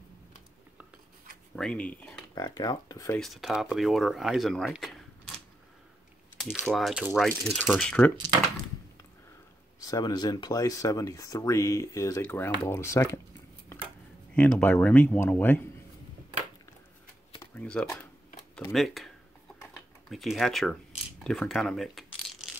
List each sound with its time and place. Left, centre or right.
1.5 s speech: centre
2.3 s speech: centre
3.2 s speech: centre
6.3 s speech: centre
9.8 s speech: centre
14.3 s speech: centre
17.6 s speech: centre
20.1 s speech: centre
21.2 s a sound: centre